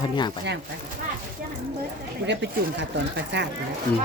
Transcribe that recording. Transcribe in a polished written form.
พันย่างไป ย่างไป กูได้ไปจุ่มค่ะตอนประสาทนะ